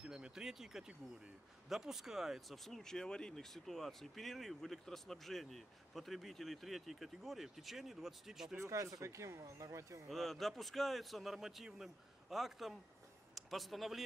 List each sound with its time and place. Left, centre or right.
0.0 s speech: centre
8.5 s speech: right
10.0 s speech: centre